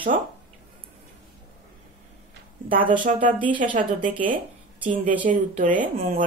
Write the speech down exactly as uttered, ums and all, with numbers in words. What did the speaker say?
দ্বাদশ শতাব্দীর শেষার্ধ থেকে চীন দেশের উত্তরে মঙ্গল।